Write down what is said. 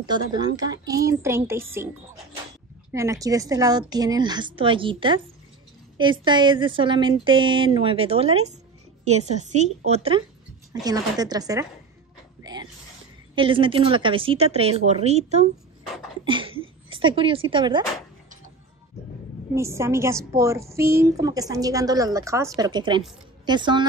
Toda blanca en 35. Vean, aquí de este lado tienen las toallitas. Esta es de solamente $9. Y es así, otra, aquí en la parte trasera. Vean. Él les metió uno la cabecita, trae el gorrito. Está curiosita, ¿verdad? Mis amigas, por fin como que están llegando las Lacoste, pero ¿qué creen? Que son